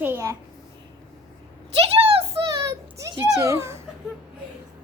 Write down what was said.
Şeye. Cüce olsun. Cüce. Cüce.